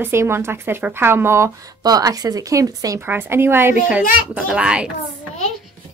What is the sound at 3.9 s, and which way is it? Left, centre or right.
A child's voice, centre.